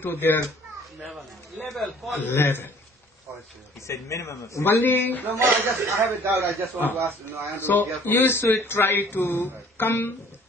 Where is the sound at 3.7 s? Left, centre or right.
Left.